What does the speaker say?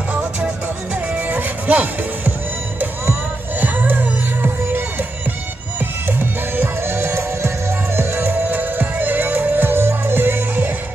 하!